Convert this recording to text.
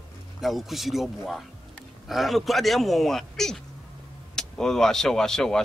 Na okusi de ɔboa. Na me kura deɛ ɛmoa wa. Ei. Wahyɛ wahyɛ.